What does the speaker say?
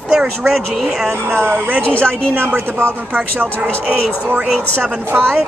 There's Reggie, and Reggie's ID number at the Baldwin Park Shelter is A4875.